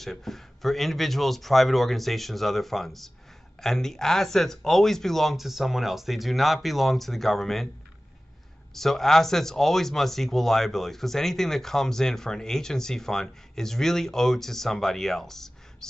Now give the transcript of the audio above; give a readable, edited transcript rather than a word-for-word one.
For individuals, private organizations, other funds. And the assets always belong to someone else. They do not belong to the government. So assets always must equal liabilities because anything that comes in for an agency fund is really owed to somebody else.